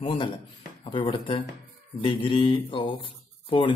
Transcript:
മൂന്നല്ല. അപ്പൊ ഇവിടുത്തെ ഡിഗ്രി ഓഫ്.